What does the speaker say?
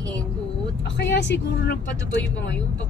Ikot. Ah, kaya siguro nagpa-Dubai yung mga yun. Pag